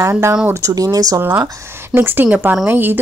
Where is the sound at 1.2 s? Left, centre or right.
Right.